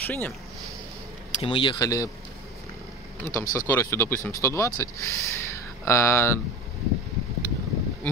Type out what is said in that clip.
Машине, и мы ехали, ну, там, со скоростью, допустим, 120,